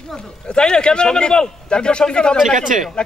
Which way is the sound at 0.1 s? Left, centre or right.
Centre.